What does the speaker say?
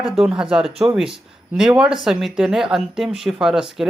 2024 निवड समितीने अंतिम शिफारस केली.